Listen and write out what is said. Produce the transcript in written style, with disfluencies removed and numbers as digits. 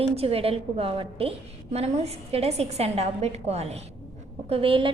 Inch వెడల్పు కాబట్టి మనము ఇక్కడ 6.5 పెట్టుకోవాలి. ఒకవేళ.